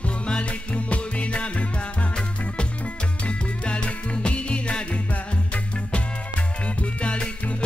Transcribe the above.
Come a little more in a me pipe. Put a little weed in a the pipe. Put a little.